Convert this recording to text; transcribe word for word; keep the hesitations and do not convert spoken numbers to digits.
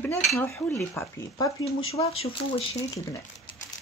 البنات نروحوا les papiers papier mouchoir. شوفوا واش شريت البنات.